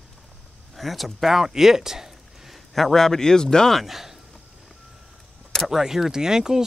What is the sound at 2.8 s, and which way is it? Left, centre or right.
Speech, centre.